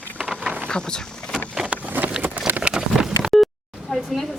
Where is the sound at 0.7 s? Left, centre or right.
Left.